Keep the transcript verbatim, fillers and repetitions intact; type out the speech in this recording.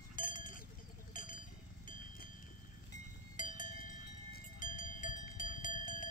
(no speech)